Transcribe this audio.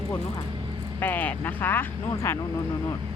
บนนู่นค่ะ8นะคะ นู่นค่ะนู่นนู่นนู่นนู่น